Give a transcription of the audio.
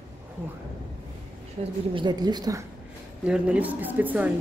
Фух. Сейчас будем ждать лифта. Наверное, лифт специальный.